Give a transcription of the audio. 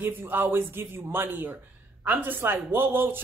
Always give you money, or I'm just like, whoa, whoa.